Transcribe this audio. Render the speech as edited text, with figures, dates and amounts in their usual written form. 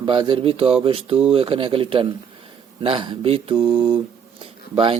বাজের বি তো বেশ তু, এখানে একালি টান, নাহবিতু। বা।